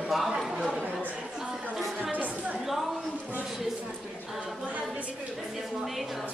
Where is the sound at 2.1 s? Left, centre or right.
Right.